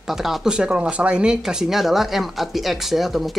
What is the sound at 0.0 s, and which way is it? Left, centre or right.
Speech, centre.